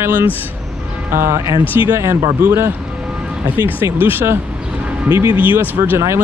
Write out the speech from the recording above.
Islands, Antigua and Barbuda, I think St. Lucia, maybe the US Virgin Islands.